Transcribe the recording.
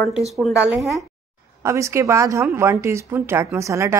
1 teaspoon डाले हैं। अब इसके बाद हम 1 टीस्पून चाट मसाला डाल।